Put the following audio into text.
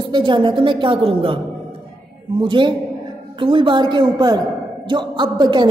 उस पर जाना है तो मैं क्या करूँगा, मुझे टूल बार के ऊपर जो अप बटन।